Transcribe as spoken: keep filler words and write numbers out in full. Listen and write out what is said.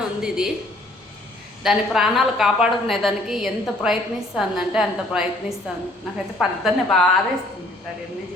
ఉంది ఇది. దాని ప్రాణాలు కాపాడుకునే దానికి ఎంత ప్రయత్నిస్తుందంటే అంత ప్రయత్నిస్తుంది. నాకైతే పద్దన్నే బాధేస్తుంది దాన్ని.